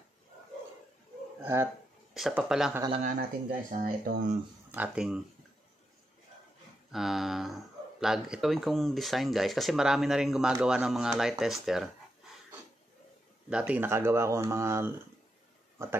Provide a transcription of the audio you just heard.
At isa pa pala kakalangan natin guys, itong ating plug. Ito yung kong design guys, kasi marami na rin gumagawa ng mga light tester. Dati nakagawa ko ng mga matagal.